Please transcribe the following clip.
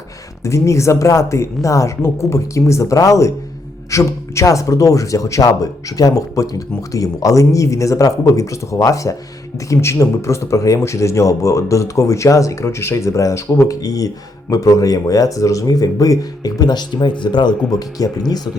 Він міг забрати наш, ну, кубок, який ми забрали, щоб час продовжився хоча б, щоб я мог потім допомогти йому. Але ні, він не забрав кубок, він просто ховався. І таким чином ми просто програємо через нього, бо додатковий час, і, коротше, Шейд забирає наш кубок, і ми програємо. Я це зрозумів, якби наші тімейти забрали кубок, який я приніс, то